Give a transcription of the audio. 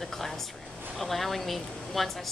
The classroom, allowing me, once I